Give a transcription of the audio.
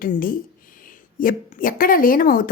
ఎక్కడ లీనమవుతుంది?